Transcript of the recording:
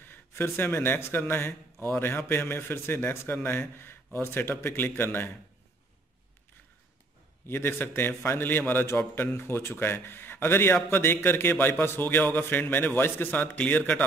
फिर से हमें नेक्स्ट करना है और यहाँ पे हमें फिर से नेक्स्ट करना है और सेटअप पे क्लिक करना है। ये देख सकते हैं फाइनली हमारा जॉब टर्न हो चुका है। अगर ये आपका देख करके बाईपास हो गया होगा फ्रेंड, मैंने वॉइस के साथ क्लियर कट।